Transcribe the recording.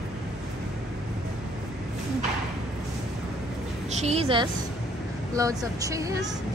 Cheeses. Loads of cheese.